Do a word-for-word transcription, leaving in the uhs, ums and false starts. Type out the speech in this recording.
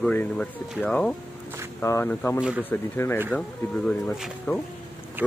इउनिभारसिटियाव। दा नोंथांमोननो दसे दिन्थिनो नागिरदों डिब्रुगड़ इउनिभारसिटिखौ।